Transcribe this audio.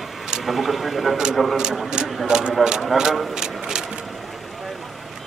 जम्मू कश्मीर के lieutenant governor के मुशीर श्री राजीव राय भटनागर।